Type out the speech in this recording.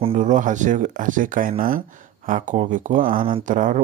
ಕೊಂಡಿರೋ ಹಸೆಕಾಯಿನ ಹಾಕ್ಕೊಳ್ಬೇಕು. ಆನಂತರ.